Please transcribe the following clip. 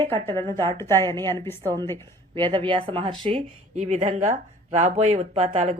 కట్టలను దాటుతాయని అనిపిస్తోంది. వేదవ్యాస మహర్షి ఈ విధంగా రాబోయే ఉత్పాతాల.